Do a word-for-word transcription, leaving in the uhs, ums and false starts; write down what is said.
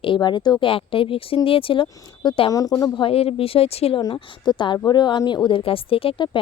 এবারে তো ওকে একটাই ভ্যাকসিন দিয়েছিল, তো তেমন কোনো ভয়ের বিষয় ছিল না। তো তারপরেও আমি ওদের কাছ থেকে একটা।